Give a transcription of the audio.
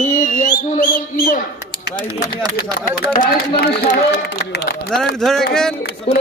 রিয়াজুল এবং ইমন prize money সহ। দাঁড়ান, ধরে রাখেন।